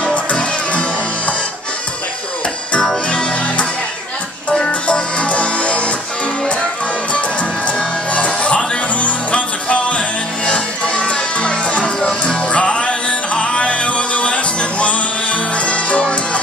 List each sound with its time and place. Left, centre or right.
0.0 s music: left
3.1 s music: left
4.5 s music: left
7.1 s music: left
12.1 s music: centre
12.4 s music: left